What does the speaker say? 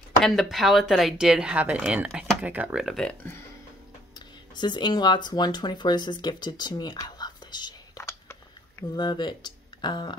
And the palette that I did have it in, I think I got rid of it. This is Inglot's 124. This is gifted to me. I love this shade. Love it.